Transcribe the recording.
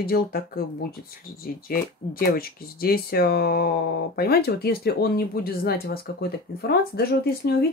Следил, так и будет следить. Девочки, здесь, понимаете, вот если он не будет знать о вас какой-то информации, даже вот если не увидит,